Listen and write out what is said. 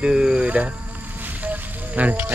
Aduh, dah.